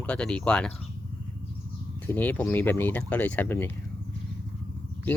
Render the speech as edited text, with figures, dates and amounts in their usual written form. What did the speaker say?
ก็จะดีกว่านะ ทีนี้ผมมีแบบนี้นะก็เลยใช้แบบนี้